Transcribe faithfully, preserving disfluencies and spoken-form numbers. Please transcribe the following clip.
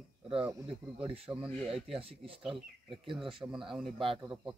र उदयपुर गढीसम्म यो ऐतिहासिक स्थल र केन्द्रसम्म आउने बाटो र।